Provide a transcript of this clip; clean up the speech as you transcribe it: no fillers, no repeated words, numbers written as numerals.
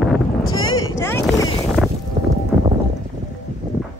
Too, don't you?